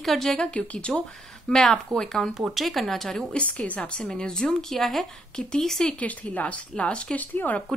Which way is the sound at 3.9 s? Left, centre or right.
Centre.